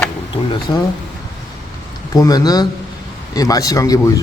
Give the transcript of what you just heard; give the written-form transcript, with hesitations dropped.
이걸 돌려서 보면은 이 맛이 간 게 보이죠.